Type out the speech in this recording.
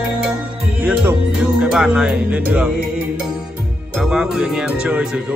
Liên tục những cái bàn này lên đường, các bác quý anh em chơi sử dụng.